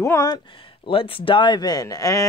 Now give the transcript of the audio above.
Want, let's dive in.